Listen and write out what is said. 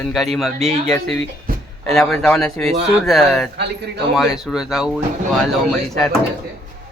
ગાડીમાં બે ગયા છે અને આપણે જવાના છે સુરત. તમારે સુરત આવવું હોય તો હાલો અમારી સાથે.